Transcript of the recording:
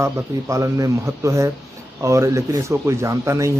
बकरी पालन में महत्व है और लेकिन इसको कोई जानता नहीं है।